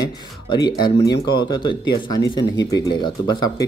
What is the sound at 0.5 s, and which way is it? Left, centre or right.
Speech, centre.